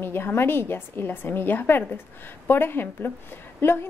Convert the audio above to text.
Semillas amarillas y las semillas verdes, por ejemplo, los